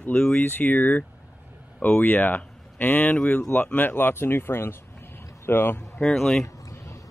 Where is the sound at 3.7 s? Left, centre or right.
Left.